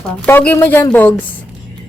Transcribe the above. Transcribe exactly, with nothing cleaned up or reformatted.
Pogi mo dyan, Bogs.